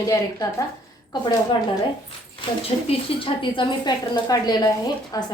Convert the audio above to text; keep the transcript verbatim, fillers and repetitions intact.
Direct आता कपड्यावर काढणार आहे. तर छत्तीसशे छातीचा मी पॅटर्न काढलेला आहे असा.